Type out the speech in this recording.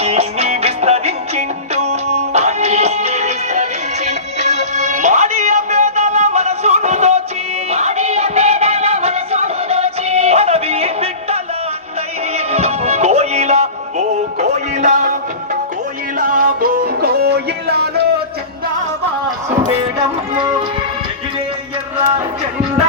విస్తరించిండు. మాడియ పేదల మనసును దోచి, అడవి బిడ్డల అన్నయ్యిండు. కోయిల ఓ కోయిల, కోయిల ఓ కోయిలలో చందావాసు మేడమ్మ, ఎగిరే ఎర్ర జెండా.